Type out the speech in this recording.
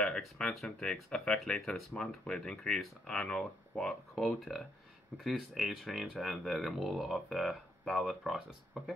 Expansion takes effect later this month with increased annual quota, increased age range, and the removal of the ballot process. Okay.